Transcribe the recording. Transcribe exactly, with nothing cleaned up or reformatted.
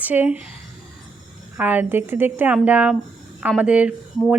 আর দেখতে দেখতে আমরা আমাদের মোড়।